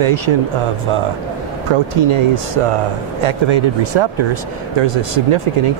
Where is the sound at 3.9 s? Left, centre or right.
Right.